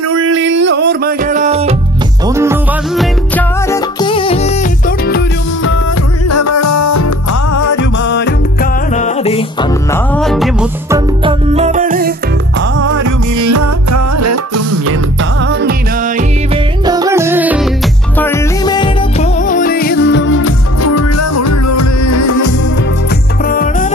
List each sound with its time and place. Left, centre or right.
0.1 s music: right
2.2 s music: centre
3.3 s music: centre; by 5.2 s left
6.2 s music: left
8.0 s music: left
8.9 s music: left
10.1 s music: centre
11.2 s music: centre
12.5 s music: right
12.9 s music: right
16.8 s music: centre
18.1 s music: centre
19.4 s music: left
23.5 s music: left